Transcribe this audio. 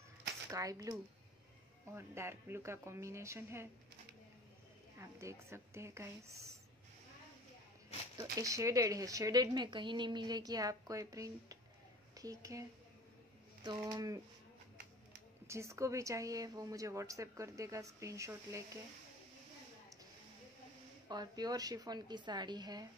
Sky blue और dark blue का combination है, आप देख सकते हैं गाइस। तो ये शेडेड है, शेडेड में कहीं नहीं मिलेगी आपको ये प्रिंट, ठीक है। तो जिसको भी चाहिए वो मुझे व्हाट्सएप कर देगा स्क्रीनशॉट लेके। और प्योर शिफॉन की साड़ी है।